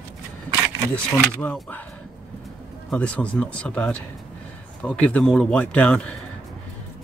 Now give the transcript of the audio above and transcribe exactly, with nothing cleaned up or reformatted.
And this one as well. Oh, this one's not so bad, but I'll give them all a wipe down.